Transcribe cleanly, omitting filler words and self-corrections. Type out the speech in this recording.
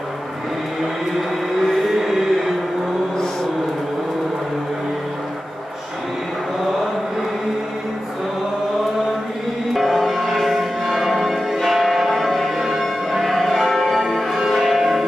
(no speech)